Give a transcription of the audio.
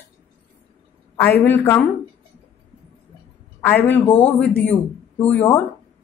I will come, I will go with you to your.